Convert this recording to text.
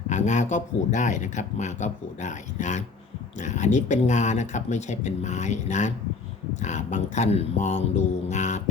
งาก็ผุได้นะครับมาก็ผุได้นะ อันนี้เป็นงานะครับไม่ใช่เป็นไม้นะ บางท่านมองดูงา